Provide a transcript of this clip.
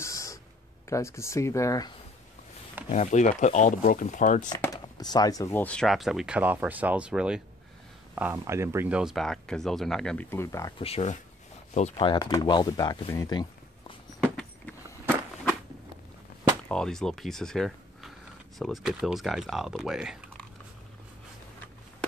You guys can see there. And I believe I put all the broken parts besides the little straps that we cut off ourselves, really. I didn't bring those back because those are not going to be glued back for sure. Those probably have to be welded back if anything. All these little pieces here. So let's get those guys out of the way.